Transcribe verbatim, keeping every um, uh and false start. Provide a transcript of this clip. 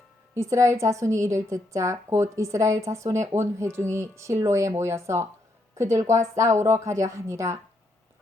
이스라엘 자손이 이를 듣자 곧 이스라엘 자손의 온 회중이 실로에 모여서 그들과 싸우러 가려 하니라.